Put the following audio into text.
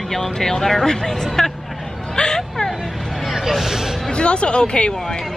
Yellowtail that our roommates have. Which is also okay wine.